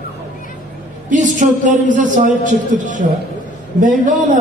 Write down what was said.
Biz köklerimize sahip çıktıkça, Mevlana.